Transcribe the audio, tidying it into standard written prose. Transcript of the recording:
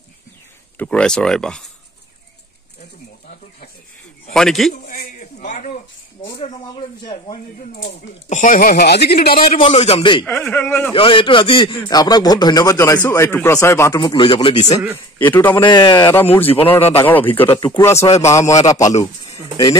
টুকুৰাই চৰাই বাহ। হয় নেকি? হয় হয় হয়, আজি কিন্তু দাদা এইটো মই লৈ যাম দেই। এইটো আজি আপোনাক বহুত ধন্যবাদ জনাইছো, এই টুকুৰা চৰাই বাঁহটো মোক লৈ যাবলৈ দিছে। এইটো তাৰমানে এটা মোৰ জীৱনৰ এটা ডাঙৰ অভিজ্ঞতা, টুকুৰা চৰাই বাঁহ মই এটা পালো। এনে।